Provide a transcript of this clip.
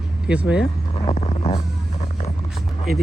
ঠিক আছে ভাইয়া।